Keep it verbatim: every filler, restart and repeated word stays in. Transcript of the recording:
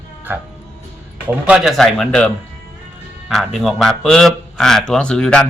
ครับ ผมก็จะใส่เหมือนเดิม อ่าดึงออกมาปุ๊บอ่าตัวหนังสืออยู่ด้าน